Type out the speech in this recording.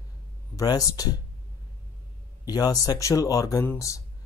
Breast या sexual organs.